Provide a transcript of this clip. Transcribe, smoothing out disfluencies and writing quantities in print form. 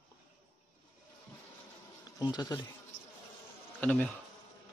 风在这里，看到没有？